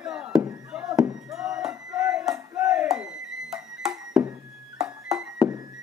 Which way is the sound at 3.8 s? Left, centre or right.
Centre.